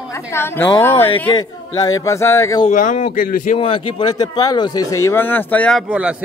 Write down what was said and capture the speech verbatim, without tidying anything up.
No, es que la vez pasada que jugamos, que lo hicimos aquí por este palo, se, se iban hasta allá por la